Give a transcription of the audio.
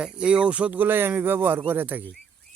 এই ঔষধগুলোই আমি ব্যবহার করে থাকি।